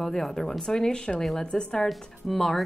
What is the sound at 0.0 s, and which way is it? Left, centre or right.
Speech, centre.